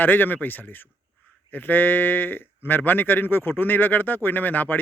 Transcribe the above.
ત્યારે જ અમે પૈસા લઈશું. એટલે મહેરબાની કરીને કોઈ ખોટું નહીં લગાડતા, કોઈને મેં ના પાડી.